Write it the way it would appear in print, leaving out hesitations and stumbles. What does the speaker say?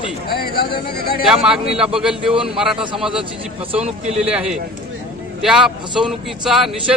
त्या मागणीला बगल देऊन मराठा समाजाची जी फसवणूक केलेली आहे, त्या फसवणुकीचा निषेध.